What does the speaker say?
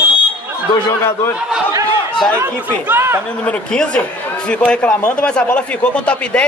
Do jogador da equipe, camisa número 15, ficou reclamando, mas a bola ficou com o top 10.